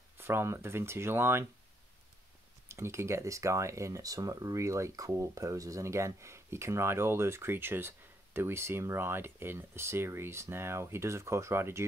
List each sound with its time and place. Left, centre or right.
0.2 s speech: right
2.7 s speech: right